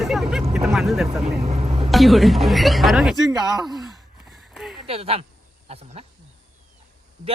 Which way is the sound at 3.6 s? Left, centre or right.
Centre.